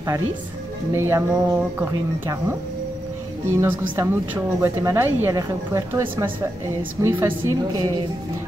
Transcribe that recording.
París. Me llamo Corinne Caron y nos gusta mucho Guatemala y el aeropuerto es muy fácil que.